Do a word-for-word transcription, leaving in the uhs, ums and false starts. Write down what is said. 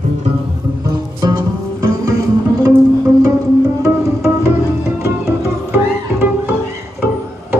(no speech)